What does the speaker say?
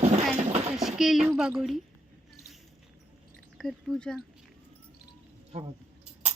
काय नाही, कशी केली उभा गुढी. कर पूजा.